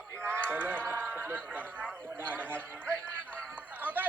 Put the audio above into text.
โซโล่ครับเล่นกันได้นะครับ